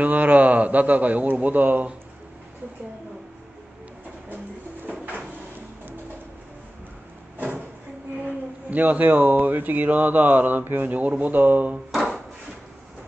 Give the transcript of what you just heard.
일어나라. 나다가 영어로 뭐다? Together. 안녕하세요. 일찍 일어나다 라는 표현 영어로 뭐다?